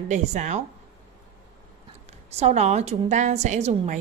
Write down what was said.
Để ráo. Sau đó chúng ta sẽ dùng máy.